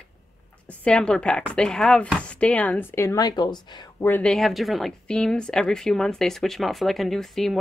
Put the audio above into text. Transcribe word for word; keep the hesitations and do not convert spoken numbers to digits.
sampler packs. They have stands in Michael's where they have different like themes. Every few months they switch them out for like a new theme.